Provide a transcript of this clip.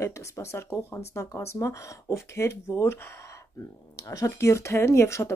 Այդ սպասարկող անձնակազմը, ովքեր որ շատ կիրթ են եւ շատ։